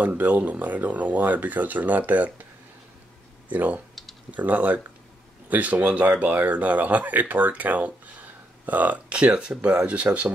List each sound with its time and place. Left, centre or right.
0.0 s speech: right
3.5 s speech: right